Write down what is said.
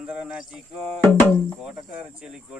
நாச்சிக்கோ கோட்டக்கார Selli.